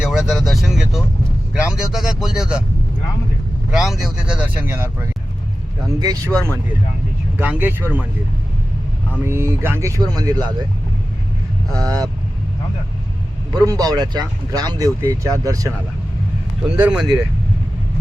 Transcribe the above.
एवढ्या जरा दर्शन घेतो. ग्रामदेवता का कुलदेवता? ग्रामदेव. ग्रामदेवतेचं दर्शन घेणार प्रवीण. गांगेश्वर मंदिर. गांगेश्वर. गांगेश्वर मंदिर. आम्ही गांगेश्वर मंदिरला आलो आहे बुरुंबावड्याच्या ग्रामदेवतेच्या दर्शनाला. सुंदर मंदिर आहे.